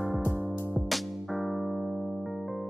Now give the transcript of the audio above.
(no speech)